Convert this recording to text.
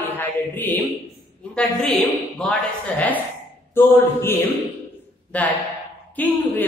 He had a dream. In the dream, goddesses told him that king will